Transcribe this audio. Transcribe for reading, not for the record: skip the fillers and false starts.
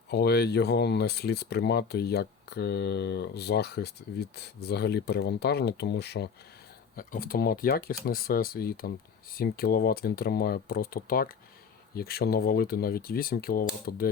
Але його не слід сприймати як захист від взагалі перевантаження, тому що автомат якісний СЕС і там 7 кВт він тримає просто так. Якщо навалити навіть 8 кВт, то